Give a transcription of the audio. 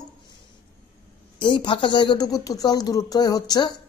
এই ফাঁকা জায়গাটুকু টোটাল দূরত্বই হচ্ছে।